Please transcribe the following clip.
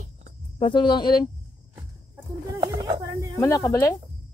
Patulog ang iring. Patulog ng iring, parang din. Mana ka balay?